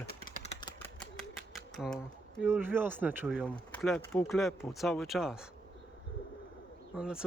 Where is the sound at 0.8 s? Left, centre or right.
Centre.